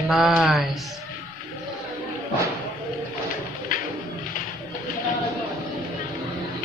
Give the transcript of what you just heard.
Nice.